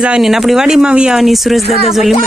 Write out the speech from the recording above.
જવાની ને આપણી વાડીમાં આવી આવવાની. સુરેશ દાદા જો લીમડા.